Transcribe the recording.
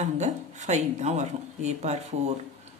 அங்கே 5 தான் வரணும். A power 4.